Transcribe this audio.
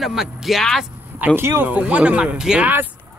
Of my guys. I killed for one of my guys.